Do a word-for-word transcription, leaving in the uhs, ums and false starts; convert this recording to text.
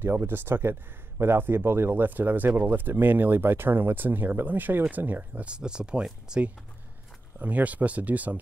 Deal, but just took it without the ability to lift it. I was able to lift it manually by turning what's in here, but let me show you what's in here. That's, that's the point. See, I'm here supposed to do something.